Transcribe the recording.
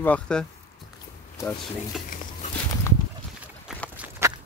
Wachten. Dat is flink.